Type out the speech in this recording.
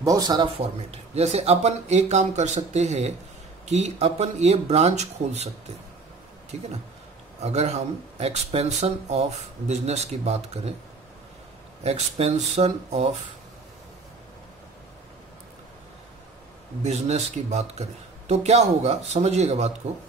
बहुत सारा फॉर्मेट है। जैसे अपन एक काम कर सकते हैं कि अपन ये ब्रांच खोल सकते हैं, ठीक है ना। अगर हम expansion of business की बात करें, expansion of business की बात करें तो क्या होगा, समझिएगा बात को।